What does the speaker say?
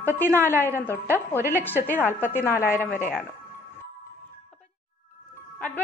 44,000 തൊട്ട് 1,44,000 വരെയാണ്.